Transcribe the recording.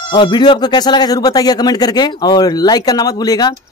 और वीडियो आपको कैसा लगा जरूर बताइए कमेंट करके, और लाइक करना मत भूलिएगा।